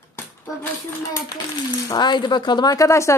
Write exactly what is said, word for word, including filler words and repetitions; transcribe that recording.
Baba şunu da yapalım mı? Haydi bakalım arkadaşlar.